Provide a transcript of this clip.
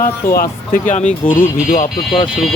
তো আজ থেকে আমি গরুর ভিডিও আপলোড করা শুরু।